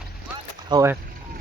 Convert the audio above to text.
હવે.